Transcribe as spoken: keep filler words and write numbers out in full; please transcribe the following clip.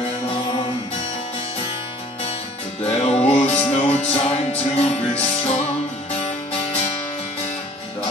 On. There was no time to be strong.